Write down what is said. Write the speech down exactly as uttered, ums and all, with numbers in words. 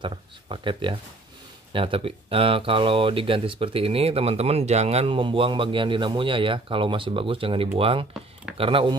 Sepaket ya. Nah, tapi eh, kalau diganti seperti ini teman-teman jangan membuang bagian dinamonya ya. Kalau masih bagus jangan dibuang, karena umum.